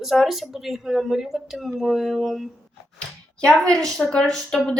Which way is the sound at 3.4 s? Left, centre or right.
Centre.